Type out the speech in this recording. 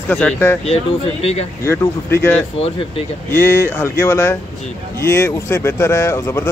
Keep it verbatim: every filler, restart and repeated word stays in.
इसका सेट है। ये टू फिफ्टी का, ये टू फिफ्टी का है, फोर फिफ्टी का। ये हल्के वाला है जी, ये उससे बेहतर है और ज़बरदस्त।